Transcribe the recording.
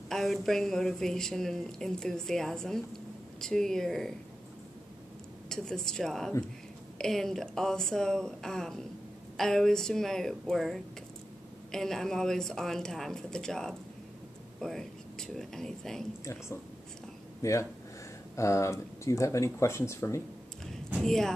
I would bring motivation and enthusiasm to this job. And also, I always do my work, and I'm always on time for the job or to anything. Excellent. So. Yeah. Do you have any questions for me? Yeah.